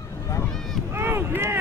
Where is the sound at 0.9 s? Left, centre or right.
Right.